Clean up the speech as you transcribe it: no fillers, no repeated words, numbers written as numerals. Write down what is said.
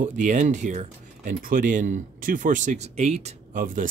The end here and put in 2, 4, 6, 8 of the